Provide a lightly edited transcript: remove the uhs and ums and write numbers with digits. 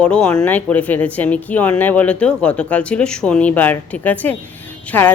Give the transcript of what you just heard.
বড় অন্যায় করে ফেলেছি আমি। কি অন্যায় বলো তো? গতকাল ছিল শনিবার, ঠিক আছে? সারা